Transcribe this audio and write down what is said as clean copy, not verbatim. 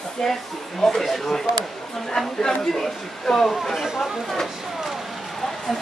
Yes. I'm doing. Oh, keep up with it.